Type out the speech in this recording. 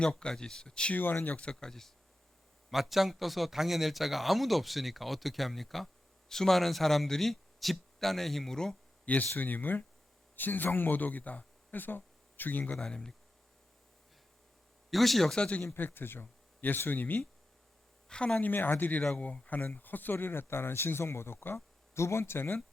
능력까지 있어. 치유하는 역사까지 있어. 맞짱 떠서 당해낼 자가 아무도 없으니까 어떻게 합니까? 수많은 사람들이 집단의 힘으로 예수님을 신성모독이다 해서 죽인 것 아닙니까? 이것이 역사적인 팩트죠. 예수님이 하나님의 아들이라고 하는 헛소리를 했다는 신성모독과 두 번째는